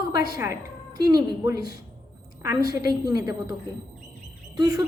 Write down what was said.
বা শার্ট, কী নিবি বলিস, আমি সেটাই কিনে দেবো তোকে। তুই শুধু।